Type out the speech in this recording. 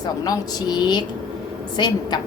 สองน่องฉีก เส้นกับ